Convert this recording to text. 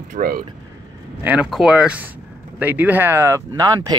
Road. And of course, they do have non-paved.